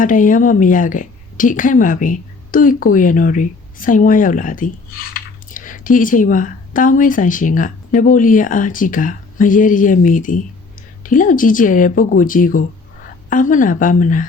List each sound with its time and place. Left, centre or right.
0.0 s a woman's voice: left